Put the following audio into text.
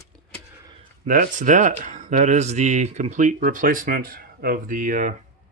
That's that. That is the complete replacement of the